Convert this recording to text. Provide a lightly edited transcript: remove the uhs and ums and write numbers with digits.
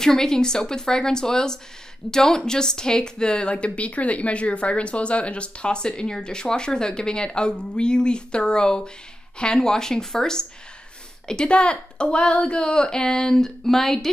If you're making soap with fragrance oils, don't just take the beaker that you measure your fragrance oils out and just toss it in your dishwasher without giving it a really thorough hand washing first. I did that a while ago and my